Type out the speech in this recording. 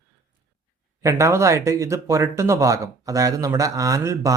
രണ്ടാമതായിട്ട് ഇത് പുരട്ടുന്ന ഭാഗം, അതായത് നമ്മുടെ ആനൽ